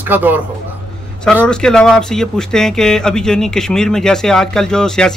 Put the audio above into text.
का दौर होगा। सर, और उसके अलावा आपसे ये पूछते हैं कि अभी जो नहीं कश्मीर में जैसे आजकल जो सियासी।